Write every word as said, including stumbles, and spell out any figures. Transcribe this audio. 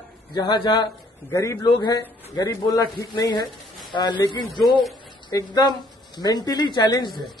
जहां जहां गरीब लोग हैं, गरीब बोलना ठीक नहीं है, लेकिन जो एकदम मेंटली चैलेंज्ड है।